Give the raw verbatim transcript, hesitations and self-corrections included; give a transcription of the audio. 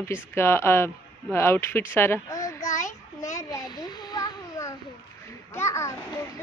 इसका आउटफिट सारा। और गाइस, मैं रेडी हुआ हुआ हूँ। क्या आपको?